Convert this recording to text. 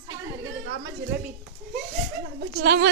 Lama jirebi. Lama.